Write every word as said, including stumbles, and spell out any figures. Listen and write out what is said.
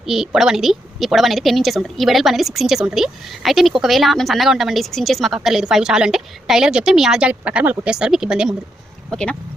ఈ పొడవు అనేది ఈ పొడవు అనేది టెన్ ఇంచెస్ ఉంటుంది. ఈ వెడల్పు అనేది సిక్స్ ఇంచెస్ ఉంటుంది. అయితే మీకు ఒకవేళ మేము సన్నగా ఉంటామండి, సిక్స్ ఇంచెస్ మాకు అక్కర్లేదు, ఫైవ్ చాలు అంటే టైలర్ చెప్తే మీ ఆ జాకెట్ ప్రకారం వాళ్ళు కుట్టేస్తారు, మీకు ఇబ్బంది ఏమి ఉండదు. ఓకేనా?